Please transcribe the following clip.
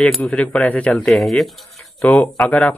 एक दूसरे के ऊपर ऐसे चलते हैं ये। तो अगर आप